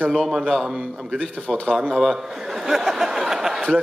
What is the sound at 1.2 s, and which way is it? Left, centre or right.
Speech, centre.